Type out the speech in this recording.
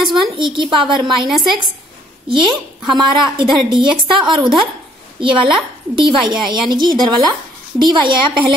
1 e की power minus x, ये हमारा इधर dx था और उधर ये वाला dy आया, यानी कि इधर वाला dy आया।